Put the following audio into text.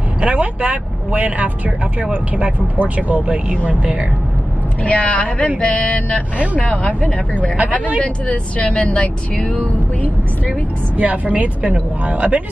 And I went back when after I came back from Portugal, but you weren't there. Yeah, I haven't been, I don't know, I've been everywhere. I haven't been to this gym in like 2 weeks, 3 weeks. Yeah, for me it's been a while. I've been to